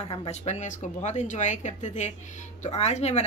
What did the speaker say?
हम बचपन में इसको बहुत इंजॉय करते थे। तो आज मैं बना